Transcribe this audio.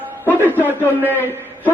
প্রতিষ্ঠার জন্য।